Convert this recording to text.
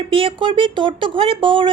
বিয়ে করবি? তোর তো ঘরে বউ।